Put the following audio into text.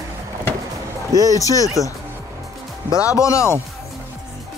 E aí, Tita? Brabo ou não?